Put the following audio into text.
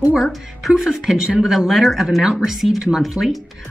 Or proof of pension with a letter of amount received monthly.